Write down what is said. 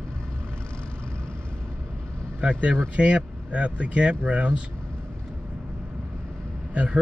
In fact, they were camped at the campgrounds and